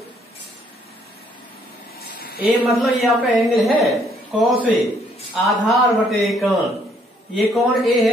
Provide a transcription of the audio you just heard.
ए मतलब ये आपका एंगल है, कॉस ए, आधार बटे कर्ण, ये कौन ए है?